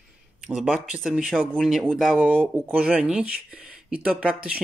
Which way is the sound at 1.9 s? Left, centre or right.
Centre.